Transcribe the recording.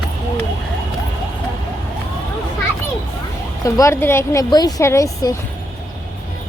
তো বড়দিরা এখানে বইসা রয়েছে।